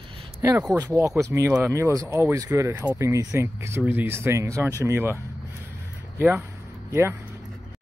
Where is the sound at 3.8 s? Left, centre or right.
Right.